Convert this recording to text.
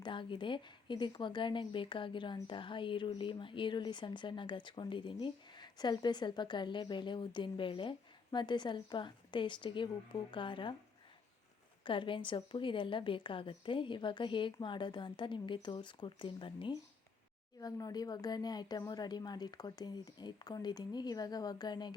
ಇದಾಗಿದೆ. ಇದಕ್ಕೆ ಒಗ್ಗರಣೆಗೆ ಬೇಕಾಗಿರೋಂತಹ ಈರುಳ್ಳಿ ಸಣ್ಣ ಸಣ್ಣಗೆ ಹಚ್ಕೊಂಡಿದ್ದೀನಿ. ಸ್ವಲ್ಪ ಸ್ವಲ್ಪ ಕಡಲೆಬೇಳೆ, ಉದ್ದಿನಬೇಳೆ ಮತ್ತು ಸ್ವಲ್ಪ ಟೇಸ್ಟಿಗೆ ಉಪ್ಪು, ಖಾರ, ಕರ್ಬೇವಿನ ಸೊಪ್ಪು ಇದೆಲ್ಲ ಬೇಕಾಗುತ್ತೆ. ಇವಾಗ ಹೇಗೆ ಮಾಡೋದು ಅಂತ ನಿಮಗೆ ತೋರಿಸ್ಕೊಡ್ತೀನಿ ಬನ್ನಿ. ಇವಾಗ ನೋಡಿ, ಒಗ್ಗರಣೆ ಐಟಮು ರೆಡಿ ಮಾಡಿ ಇಟ್ಕೊಂಡಿದ್ದೀನಿ. ಇವಾಗ ಒಗ್ಗರಣೆಗೆ.